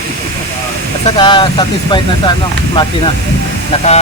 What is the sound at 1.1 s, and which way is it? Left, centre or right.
A man's voice, centre.